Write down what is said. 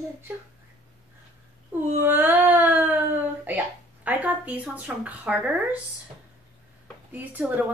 Whoa. Oh, yeah. I got these ones from Carter's. These two little ones.